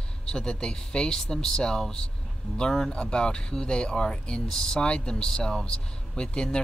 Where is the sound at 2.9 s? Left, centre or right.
Centre.